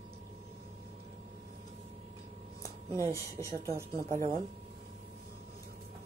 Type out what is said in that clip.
У меня есть еще торт Наполеон.